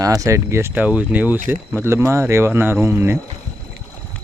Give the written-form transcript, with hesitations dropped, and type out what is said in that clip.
આ side guest house ને એવું છે, મતલબમાં રહેવાના રૂમ ને.